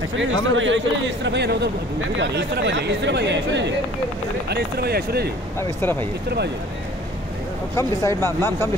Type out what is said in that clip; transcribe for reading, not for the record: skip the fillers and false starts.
इस तरफ आइए, इस तरफ आइए ना, उधर धूप आ रही है। इस तरफ आइए, इस तरफ आइए ऐश्वर्या जी। अरे इस तरफ आइए ऐश्वर्या जी। मैम इस तरफ आइए। इस तरफ आइए। Come beside ma'am, ma'am come.